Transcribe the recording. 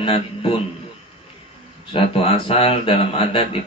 Nadbun, suatu asal dalam adat di